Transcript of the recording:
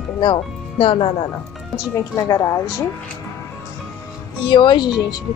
Não, não, não, não, não. A gente vem aqui na garagem. E hoje, gente, ele